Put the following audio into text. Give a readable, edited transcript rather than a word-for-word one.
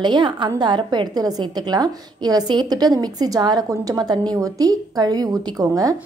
இல்லையா, அந்த அரைப்பை எடுத்து இதில் சேர்த்துக்கலாம். இதில் சேர்த்துட்டு அந்த மிக்சி ஜாரை கொஞ்சமாக தண்ணி ஊற்றி கழுவி ஊற்றிக்கோங்க.